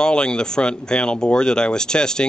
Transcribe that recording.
Installing the front panel board that I was testing.